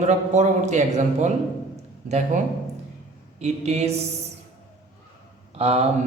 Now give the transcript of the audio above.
বন্ধুরা, পরবর্তী এক্সাম্পল দেখো, it is a.